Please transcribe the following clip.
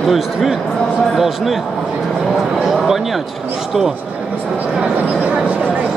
То есть вы должны понять, что